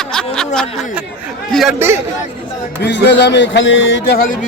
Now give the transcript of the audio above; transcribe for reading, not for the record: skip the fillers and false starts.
গরুর হাড্ডি। কি হাড্ডি? বিজনেস আমি খালি এইটা খালি।